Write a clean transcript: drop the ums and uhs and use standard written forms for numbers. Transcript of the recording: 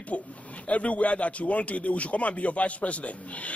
Everywhere that you want to, they should come and be your vice president.